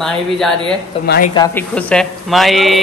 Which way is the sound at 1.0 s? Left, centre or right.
Left.